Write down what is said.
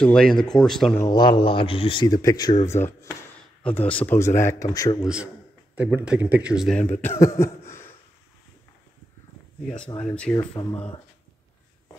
Laying the cornerstone in a lot of lodges, you see the picture of the supposed act. I'm sure it was, they weren't taking pictures then, but you got some items here from.